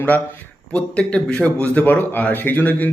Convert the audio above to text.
তোমরা প্রত্যেকটা বিষয় বুঝতে পারো। আর সেই জন্য কিন্তু।